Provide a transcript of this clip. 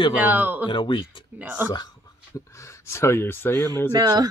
Of them in a week. No. So you're saying there's a chance.